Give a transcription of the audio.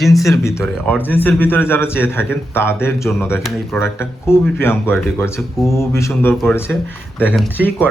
অরিজিনসের ভিতরে যারা চেয়ে থাকেন তাদের জন্য দেখেন এই প্রোডাক্টটা খুবই প্রিমিয়াম কোয়ালিটি করেছে, খুবই সুন্দর করেছে। দেখেন 3/4।